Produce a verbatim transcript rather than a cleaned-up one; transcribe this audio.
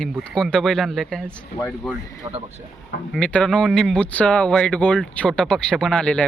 निंबूत कोणतं बैल आणलंय काय आज? व्हाईट गोल्ड छोटा पक्ष. मित्रांनो, निंबूतचा व्हाईट गोल्ड छोटा पक्ष पण आलेला आहे.